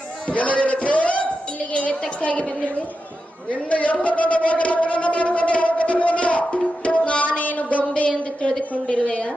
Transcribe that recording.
ಎಲೆ ಇರಕ್ಕೆ. ಇಲ್ಲಿಗೆ ಏತಕ್ಕಾಗಿ ಬಂದಿರುವೆ? ನಿನ್ನ ಎಲ್ಲ ಕಂಡ ಹೋಗಿ ಲಗ್ನವನ್ನು ಮಾಡಿಕೊಂಡು ಹೋಗಬರುವನು. ನಾನೇನು ಗೊಂಬೆ ಎಂದು ತಿಳಿದುಕೊಂಡಿರುವೆಯಾ?